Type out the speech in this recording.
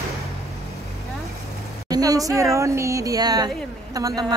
Ya. Ini si Roni dia, teman-teman.